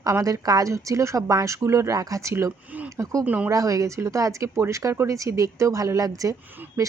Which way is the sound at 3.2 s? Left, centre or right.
Centre.